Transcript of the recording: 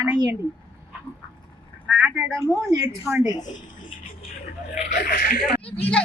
మానేయండి, నాటడము నేర్చుకోండి.